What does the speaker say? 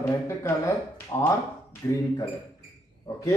Red color or green color. Okay.